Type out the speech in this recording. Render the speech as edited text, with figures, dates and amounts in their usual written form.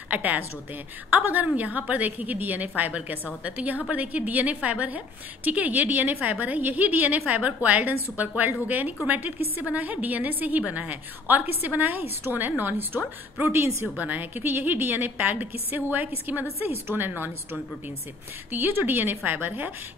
Attached होते हैं। अब अगर हम यहाँ पर देखें कि डीएनए फाइबर कैसा होता है, तो यहाँ पर देखिए डीएनए फाइबर है, ठीक है, ये डीएनए फाइबर है, यही DNA fibre coiled and super coiled हो गया, यानी क्रोमेटिड किससे बना है, डीएनए से ही बना है, और किससे बना है, histone and non histone protein से बना है, क्योंकि यही डीएनए पैक्ड किससे हुआ है, किसकी मदद से, histone and non histone protein से। तो ये जो डीएनए फाइबर है